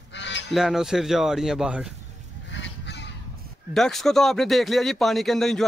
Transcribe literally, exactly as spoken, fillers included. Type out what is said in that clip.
लाइनों से जा रही हैं बाहर। डक्स को तो आपने देख लिया जी पानी के अंदर।